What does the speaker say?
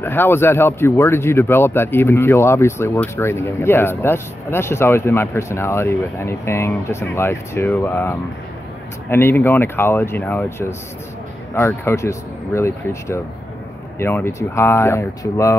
How has that helped you? Where did you develop that even keel? Obviously, it works great in the game of baseball. That's just always been my personality with anything, just in life too. And even going to college, you know, it's just our coaches really preached of you don't want to be too high or too low.